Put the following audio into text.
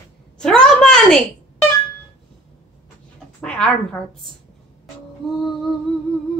Throw money! My arm hurts.